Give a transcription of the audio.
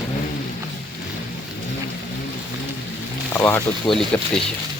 આવા હાટું તું ઓલી કરતી છે.